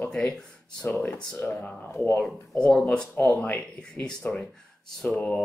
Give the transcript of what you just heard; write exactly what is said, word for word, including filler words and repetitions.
Okay, so it's uh, all almost all my history. So.